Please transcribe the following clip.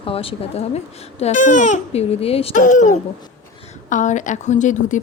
খাওয়া শেখাতে হবে। তো এখন ওকে পিউরি দিয়ে স্টার্ট করাবো। আর এখন যে ধুতি